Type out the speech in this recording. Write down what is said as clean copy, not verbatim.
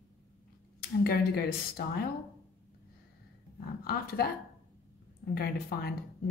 I'm going to go to Style. After that, I'm going to find